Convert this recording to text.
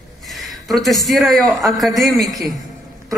Protestirajo akademiki.